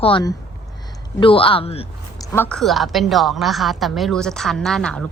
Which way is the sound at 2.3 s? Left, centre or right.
Centre.